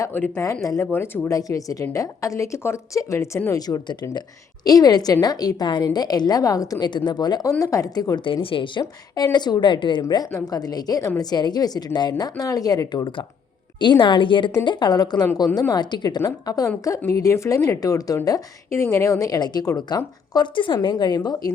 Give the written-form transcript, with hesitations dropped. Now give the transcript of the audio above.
ഒരു പാൻ നല്ലപോലെ ചൂടാക്കി വെച്ചിട്ടുണ്ട്. അതിലേക്ക് കുറച്ച് വെളിച്ചെണ്ണ ഒഴിച്ചു കൊടുത്തിട്ടുണ്ട്. ഈ വെളിച്ചെണ്ണ ഈ പാനിന്റെ എല്ലാ ഭാഗത്തും എത്തുന്ന പോലെ ഒന്ന് പരത്തി കൊടുത്തതിന് ശേഷം എണ്ണ ചൂടായിട്ട് വരുമ്പോൾ നമുക്കതിലേക്ക് നമ്മൾ ചിരകി വെച്ചിട്ടുണ്ടായിരുന്ന നാളികേരം ഇട്ട് കൊടുക്കാം. ഈ നാളികേരത്തിന്റെ കളറൊക്കെ നമുക്കൊന്ന് മാറ്റി കിട്ടണം. അപ്പോൾ നമുക്ക് മീഡിയം ഫ്ലെയിമിൽ ഇട്ട് കൊടുത്തുകൊണ്ട് ഇതിങ്ങനെ ഒന്ന് ഇളക്കി കൊടുക്കാം. കുറച്ച് സമയം കഴിയുമ്പോൾ ഈ